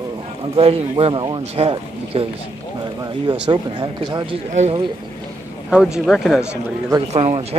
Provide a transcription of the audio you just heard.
I'm glad I didn't wear my orange hat, because my U.S. Open hat, because how would you recognize somebody? You're looking for an orange hat.